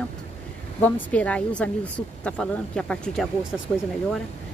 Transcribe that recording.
Vamos esperar aí, os amigos tá falando que a partir de agosto as coisas melhoram.